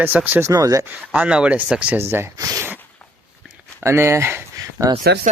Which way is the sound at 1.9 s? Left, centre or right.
Right.